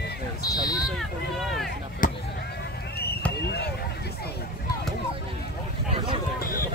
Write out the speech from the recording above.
Wait, is Charlie playing for UI or is she not playing anymore? He's playing. Always playing.